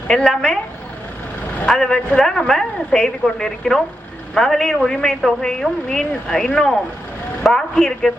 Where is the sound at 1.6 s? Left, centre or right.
Centre.